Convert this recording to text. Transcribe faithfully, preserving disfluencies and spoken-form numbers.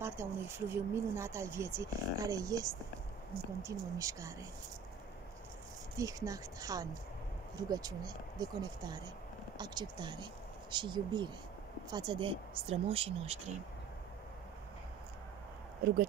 Partea unui fluviu minunat al vieții care este în continuă mișcare. Thich Nhat Hanh, rugăciune, deconectare, acceptare și iubire față de strămoșii noștri. Rugăciune.